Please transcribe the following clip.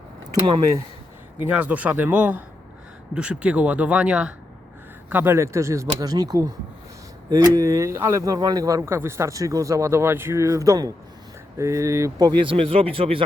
Tu mamy gniazdo CHAdeMO do szybkiego ładowania. Kabelek też jest w bagażniku, ale w normalnych warunkach wystarczy go załadować w domu. Powiedzmy, zrobić sobie.